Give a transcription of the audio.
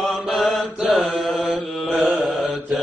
لا.